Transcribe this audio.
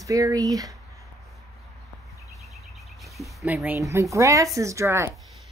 My grass is dry.